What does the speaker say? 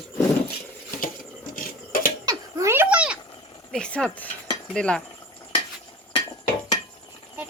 দেখছত দিলা।